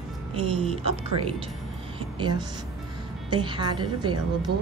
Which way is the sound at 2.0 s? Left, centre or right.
Centre.